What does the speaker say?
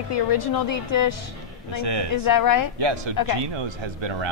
The original deep dish. Is that right? Yeah, so Geno's has been around.